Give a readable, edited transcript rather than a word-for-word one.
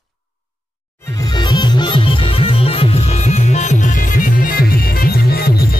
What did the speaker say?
(no speech)